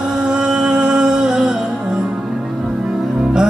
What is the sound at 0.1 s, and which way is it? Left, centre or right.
Music, right.